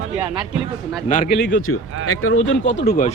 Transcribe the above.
নারকেলি কচু। নারকেলি কচু। একটার ওজন কতটুকু হয়?